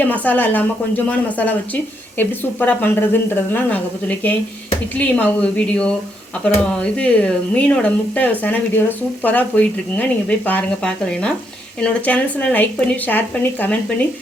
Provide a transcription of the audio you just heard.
மசாலா இல்லாமல் கொஞ்சமான மசாலா வச்சு எப்படி சூப்பராக பண்ணுறதுன்றதுலாம் நான் சொல்லியிருக்கேன். இட்லி மாவு வீடியோ, அப்புறம் இது மீனோட முட்டை சனை வீடியோலாம் சூப்பராக போயிட்டுருக்குங்க. நீங்கள் போய் பாருங்கள். பார்க்கலைன்னா என்னோடய சேனல்ஸ்லாம் லைக் பண்ணி, ஷேர் பண்ணி, கமெண்ட் பண்ணி.